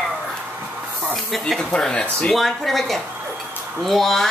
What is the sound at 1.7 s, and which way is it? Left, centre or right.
A woman's voice, centre.